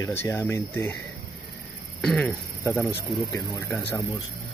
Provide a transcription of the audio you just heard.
Desgraciadamente está tan oscuro que no alcanzamos.